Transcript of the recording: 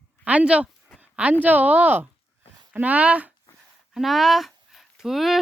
앉아, 앉아. 하나, 하나, 둘.